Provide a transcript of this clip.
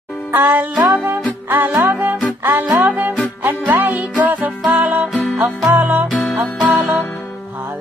I love him, I love him, I love him, and where he goes I follow, I follow, I follow.